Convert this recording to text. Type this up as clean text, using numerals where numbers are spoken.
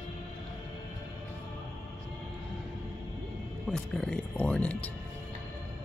With very ornate.